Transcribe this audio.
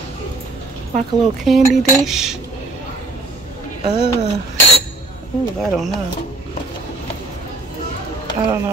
Like a little candy dish. Ooh, I don't know.